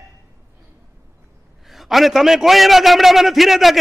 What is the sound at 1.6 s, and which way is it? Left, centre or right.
A man's voice, centre.